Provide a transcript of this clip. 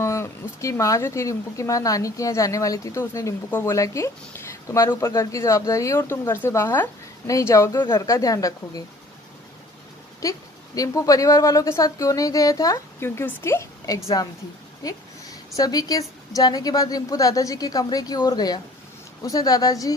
उसकी माँ जो थी, रिम्पू की माँ नानी के यहाँ जाने वाली थी, तो उसने रिम्पू को बोला कि तुम्हारे ऊपर घर की जवाबदारी है और तुम घर से बाहर नहीं जाओगे और घर का ध्यान रखोगे। ठीक। रिम्पू परिवार वालों के साथ क्यों नहीं गया था? क्योंकि उसकी एग्जाम थी। ठीक। सभी के जाने के बाद रिम्पू दादाजी के कमरे की ओर गया। उसने दादाजी